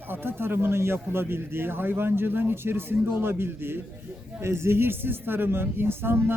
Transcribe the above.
Ata tarımının yapılabildiği, hayvancılığın içerisinde olabildiği, zehirsiz tarımın insanlar